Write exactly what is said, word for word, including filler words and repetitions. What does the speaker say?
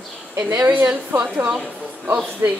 An aerial photo of the